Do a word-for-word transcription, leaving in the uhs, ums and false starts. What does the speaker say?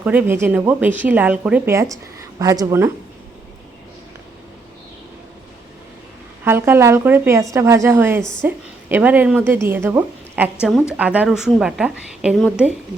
করে ভেজে নেব, বেশি লাল করে পেঁয়াজ ভাজবো না। হালকা লাল করে পেঁয়াজটা ভাজা হয়ে এসছে। এবার এর মধ্যে দিয়ে দেবো এক চামচ আদা রসুন বাটা। এর মধ্যে।